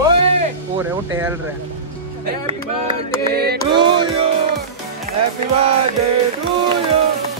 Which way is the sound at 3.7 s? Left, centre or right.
Centre.